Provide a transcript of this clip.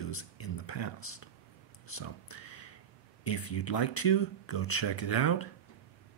In the past. So if you'd like to, go check it out.